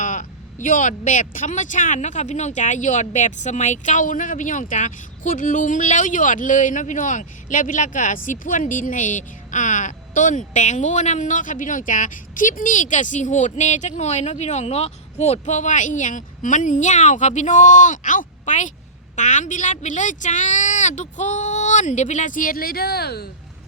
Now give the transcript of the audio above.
หยอดแบบธรรมชาติเนาะค่ะพี่น้องจ๋าหยอดแบบสมัยเก่านะคะพี่น้องจ๋าขุดหลุมแล้วหยอดเลยเนาะพี่น้อง แล้วพี่รักก็สิพรวนดินให้ ต้นแตงโมนำเนาะค่ะพี่น้องจ๋าคลิปนี้ก็สิโหดแน่จักหน่อยเนาะพี่น้องเนาะโหดเพราะว่าอีหยังมันยาวค่ะพี่น้อง เอาไปตามพี่รัตไปเลยจ้าทุกคน เดี๋ยวพี่รัตสิเฮ็ดเลยเด้อ